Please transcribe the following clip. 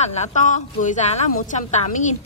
Lá to với giá là 180.000.